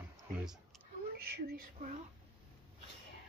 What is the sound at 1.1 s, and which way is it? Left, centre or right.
Speech, right.